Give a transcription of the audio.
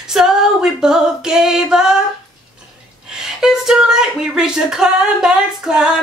So we both gave up. It's too late, we reached the climax.